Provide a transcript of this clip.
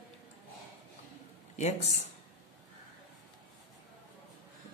X.